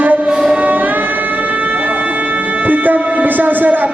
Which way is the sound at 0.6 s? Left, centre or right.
Right.